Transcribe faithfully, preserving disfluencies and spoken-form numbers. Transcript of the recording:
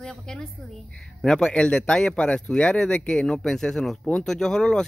¿Por qué no estudié? Mira, pues el detalle para estudiar es de que no pensés en los puntos. Yo solo lo hacía.